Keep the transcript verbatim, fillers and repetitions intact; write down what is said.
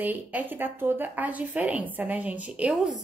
É que dá toda a diferença, né, gente? Eu usei.